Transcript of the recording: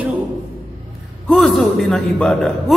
Khusyuk dina ibadah.